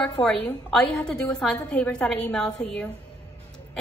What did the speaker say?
Work for you. All you have to do is sign the papers that I email to you.